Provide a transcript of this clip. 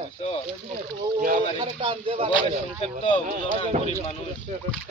সংসার তো বুঝো না, গরিব মানুষ।